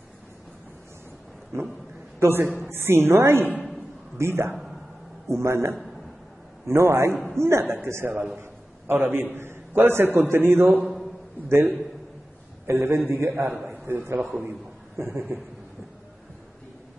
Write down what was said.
¿No? Entonces, si no hay vida humana, no hay nada que sea valor. Ahora bien, ¿cuál es el contenido del Lebendige Arbeit, del trabajo vivo?